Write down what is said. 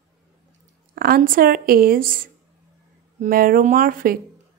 Answer is meromorphic.